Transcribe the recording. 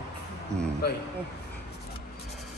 طيب.